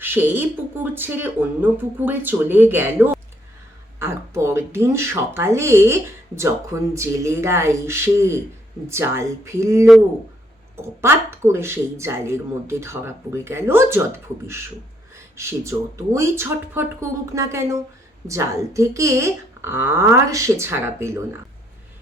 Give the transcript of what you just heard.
সেই পুকুর ছেড়ে অন্য পুকুরে চলে গেল। আর পরদিন সকালে যখন জেলেরা এসে জাল ফেলল, কপাত করে সেই জালের মধ্যে ধরা পড়ে গেল যদ্ভবিষ্য। সে যতই ছটফট করুক না কেন, জাল থেকে আর সে ছাড়া পেল না।